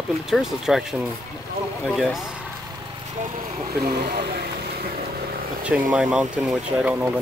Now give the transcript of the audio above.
Popular tourist attraction, I guess, up in the Chiangmai mountain, which I don't know the